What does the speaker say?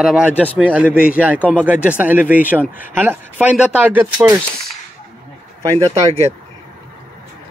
Para ma-adjust mo yung elevation. Ikaw mag-adjust ng elevation. Find the target first. Find the target.